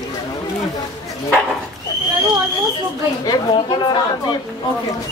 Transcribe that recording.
Almost रुक गई। एक वॉफल और। Okay.